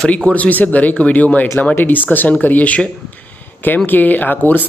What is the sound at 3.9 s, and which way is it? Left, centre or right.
Speech, left.